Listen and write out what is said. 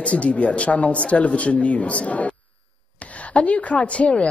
Dibia, Channels Television News. A new criteria